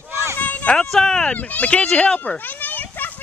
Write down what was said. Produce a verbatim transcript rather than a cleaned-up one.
Outside! Mackenzie, help her.